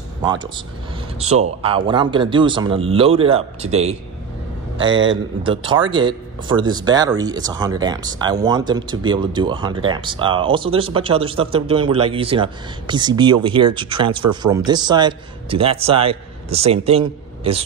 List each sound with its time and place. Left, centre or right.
0.2 s speech: centre
5.4 s speech: centre